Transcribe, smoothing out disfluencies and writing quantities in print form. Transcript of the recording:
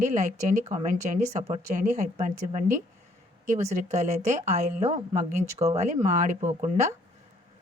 Like చేయండి, comment చేయండి, support చేయండి, హైప్ పాయింట్స్ ఇవ్వండి. ఈ ఉసిరికాయలు అయితే ఆయిల్లో మగ్గించుకోవాలి, మాడిపోకుండా.